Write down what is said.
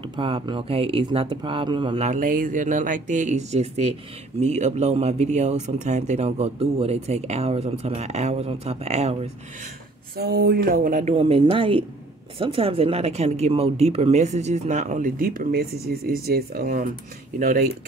The problem, okay? It's not the problem. I'm not lazy or nothing like that. It's just that me upload my videos, sometimes they don't go through or they take hours. I'm talking about hours on top of hours. So, you know, when I do them at night, sometimes at night I kind of get more deeper messages. Not only deeper messages, it's just, you know, they